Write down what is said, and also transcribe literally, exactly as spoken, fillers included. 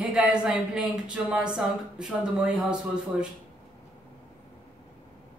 Hey guys, I'm playing Chumma song from the movie Housefull four.